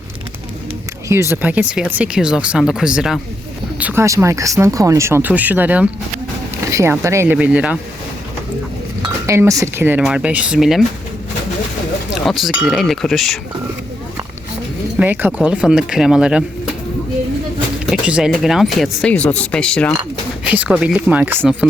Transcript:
Yüzlü paket fiyatı 299 lira. Tukaş markasının kornişon turşuları fiyatları 51 lira. Elma sirkeleri var 500 milim. 32 lira 50 kuruş. Ve kakaolu fındık kremaları. 350 gram fiyatı da 135 lira. Fisko Birlik markasının fındık